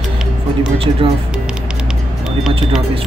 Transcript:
For departure draft, our departure draft is.